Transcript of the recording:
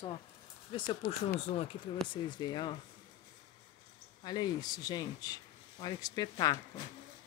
Só. Vê se eu puxo um zoom aqui pra vocês verem, ó. Olha isso, gente. Olha que espetáculo.